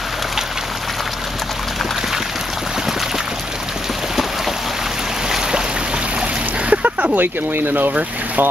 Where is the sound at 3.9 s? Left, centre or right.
Centre; by 8.4 s right.